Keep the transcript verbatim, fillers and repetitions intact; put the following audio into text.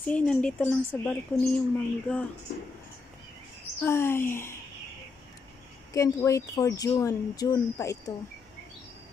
See, nandito lang sa balcony yung mangga. Ay, can't wait for June. June pa ito.